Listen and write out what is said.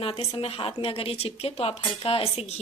बनाते समय हाथ में अगर ये चिपके तो आप हल्का ऐसे घी।